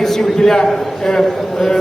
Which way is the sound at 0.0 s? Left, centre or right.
Centre.